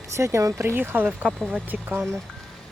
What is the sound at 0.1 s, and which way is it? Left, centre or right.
Speech, right.